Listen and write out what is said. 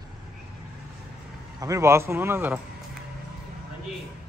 आमिर, बात सुनो ना ज़रा। हाँ जी।